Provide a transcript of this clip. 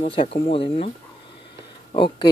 Se acomoden, ¿no? Ok.